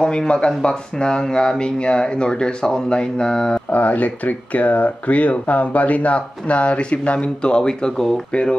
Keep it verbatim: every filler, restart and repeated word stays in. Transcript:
Kaming mag-unbox ng aming uh, in-order sa online na uh, electric uh, grill. Um, bali na na-receive namin to a week ago, pero